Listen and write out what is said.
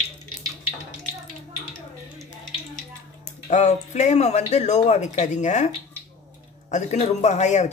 ஃப்ளேமை வந்து லோவாக வைக்காதீங்க, அதுக்குன்னு ரொம்ப ஹையாக.